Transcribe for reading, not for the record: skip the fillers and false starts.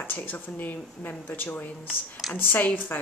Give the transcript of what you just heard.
Takes off a new member joins, and save